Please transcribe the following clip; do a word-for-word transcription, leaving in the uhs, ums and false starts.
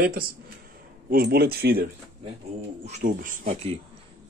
Os bullet feeders, né? Os tubos aqui.